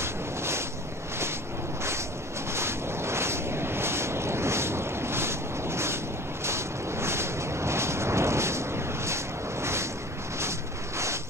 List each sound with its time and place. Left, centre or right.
0.0 s boat: right
2.5 s wind: right
6.4 s a sound: right